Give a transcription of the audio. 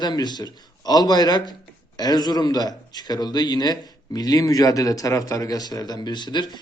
Birisidir. Albayrak Erzurum'da çıkarıldı. Yine milli mücadele taraftarı gazetelerden birisidir.